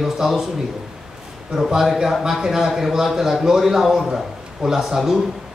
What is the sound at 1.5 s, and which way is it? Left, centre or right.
A man's voice, centre.